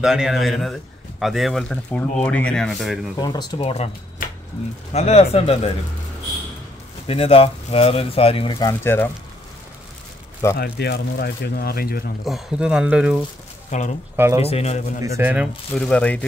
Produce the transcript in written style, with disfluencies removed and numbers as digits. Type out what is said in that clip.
മുന്താണിയാണ് വരുന്നത്. അതേപോലെ തന്നെ ഫുൾ ബോഡി ഇങ്ങനെയാണ് കേട്ടോ വരുന്നത്. കോൺട്രാസ്റ്റ് ബോർഡറാണ്. നല്ല രസമുണ്ട് എന്തായാലും. പിന്നെ ഇതാ വേറൊരു സാരിയും കൂടി കാണിച്ചു തരാം. 1600 1700 ആ റേഞ്ച് വരുന്നുണ്ട്. ഇത് നല്ലൊരു കളറും ഡിസൈനും അതേപോലെ ഡിസൈനും ഒരു വെറൈറ്റി.